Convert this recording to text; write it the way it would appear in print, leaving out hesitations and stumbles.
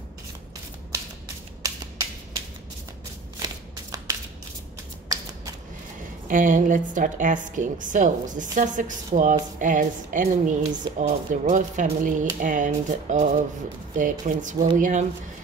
And let's start asking. So, the Sussex Squad as enemies of the royal family and of the Prince William.